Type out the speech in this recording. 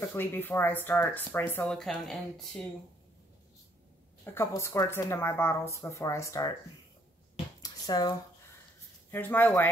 Typically, before I start, spray silicone into a couple squirts into my bottles before I start. So here's my way.